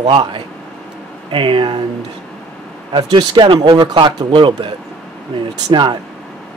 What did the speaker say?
And I've just got them overclocked a little bit. I mean, it's not